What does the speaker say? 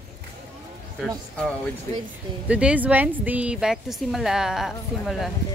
Wednesday. Wednesday. Today is Wednesday. Back to Simala. Simala.